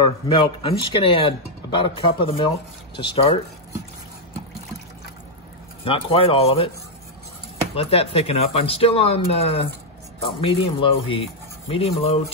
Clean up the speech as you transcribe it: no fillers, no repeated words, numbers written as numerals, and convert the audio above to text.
Our milk, I'm just going to add about a cup of the milk to start. Not quite all of it. Let that thicken up. I'm still on about medium-low heat, medium-low.